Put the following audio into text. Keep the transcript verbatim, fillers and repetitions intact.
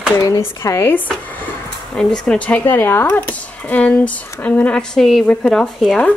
Do in this case. I'm just gonna take that out and I'm gonna actually rip it off here.